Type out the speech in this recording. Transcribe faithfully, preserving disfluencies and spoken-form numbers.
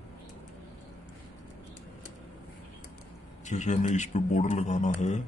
जैसे हमें इस पे बॉर्डर लगाना है।